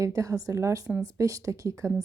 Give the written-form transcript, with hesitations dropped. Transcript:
Evde hazırlarsanız 5 dakikanız.